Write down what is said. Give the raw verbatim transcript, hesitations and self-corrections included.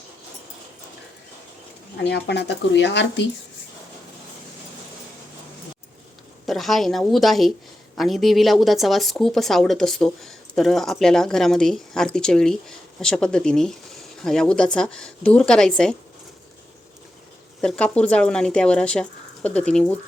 आणि आपण आता करूया आरती. तर हा आहे ना ऊद आहे आणि देवीला उदाचा वास खूप असा आवडत असतो. तर आपल्याला घरामध्ये आरतीच्या वेळी अशा पद्धतीने हा या उदाचा धूर करायचा आहे. तर कापूर जाळून आणि त्यावर अशा पद्धतीने ऊद.